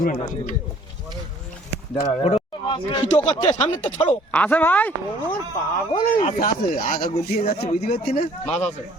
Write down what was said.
তো করছে সামনে তো ছাড়ো। আছে ভাই। আছে আছে, আগা গুটিয়ে যাচ্ছে, বুঝতে পারছি না। মাছ আছে।